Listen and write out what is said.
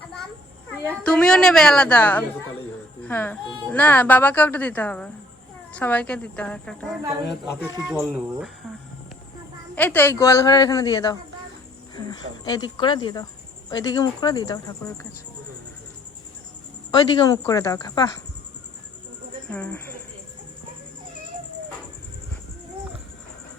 তুমিও নেবে আলাদা। হ্যাঁ, না বাবাকেও একটা দিতে হবে, সবাইকে দিতে হয় একটা একটা করে। আমি হাতে একটু জল নেবো। এই তো এই গোয়াল ঘরের এখানে দিয়ে দাও। হ্যাঁ, এদিক করে দিয়ে দাও, ওইদিকে মুখ করে দিয়ে দাও ঠাকুরের কাছে, ওইদিকে মুখ করে দাও খাপা। হ্যাঁ।